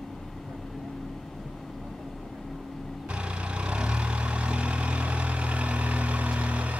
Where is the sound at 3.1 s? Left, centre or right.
Right.